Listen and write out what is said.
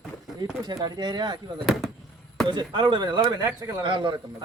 এই পয়সা গাড়ি দিয়ে রে কি বাজাই। হয়েছে, আর উড়াবেন, লড়াবেন, এক সেকেন্ড লড়াবেন। লড়াইতাম না।